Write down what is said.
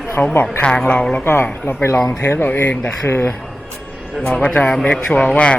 เขาบอกทางเราแล้วก็เราไปลอง test เราเองแต่คือ เราก็จะ make sure ว่า